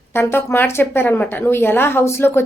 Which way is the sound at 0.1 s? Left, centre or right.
Left.